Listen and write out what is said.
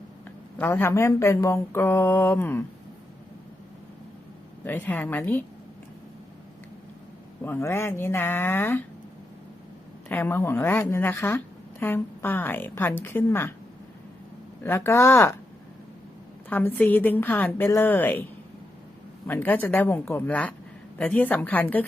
เราทำให้มันเป็นวงกลม โดยแทงมานี่ ห่วงแรกนี้นะ แทงมาห่วงแรกนี้นะคะ แทงปลายพันขึ้นมา แล้วก็ ทำซีดึงผ่านไปเลย มันก็จะได้วงกลมละ แต่ที่สำคัญก็